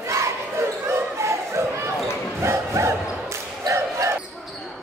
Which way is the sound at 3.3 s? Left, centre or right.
Right.